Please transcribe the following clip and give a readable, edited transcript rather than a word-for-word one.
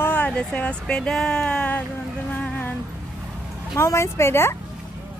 Oh, ada sewa sepeda, teman-teman. Mau main sepeda?